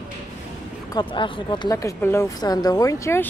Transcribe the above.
Ik had eigenlijk wat lekkers beloofd aan de hondjes.